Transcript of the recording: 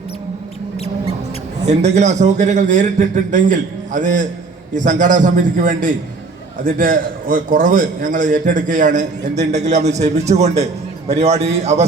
എന്തെങ്കിലും അസൗകര്യങ്ങൾ നേരിട്ടിട്ടുണ്ടെങ്കിൽ അത് ഈ സംഘാടക സമിതിക്ക് വേണ്ടി അതിന്റെ കുറവ് ഞങ്ങൾ ഏറ്റെടുക്കുകയാണ്. എന്തുണ്ടെങ്കിലും അത് ക്ഷമിച്ചുകൊണ്ട് പരിപാടി.